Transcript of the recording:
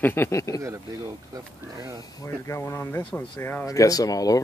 You got a big old cliff in there, huh? Well, he's got one on this one. See how it is? Got some all over.